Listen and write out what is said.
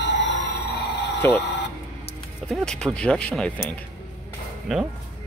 Kill it. I think that's a projection, I think. No?